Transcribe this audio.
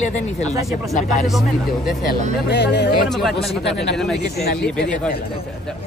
Δεν ήθελε να πάρεις βίντεο, δεν θέλαμε. Έτσι όπως ήταν να πούμε και την αλήθεια, δεν θέλαμε.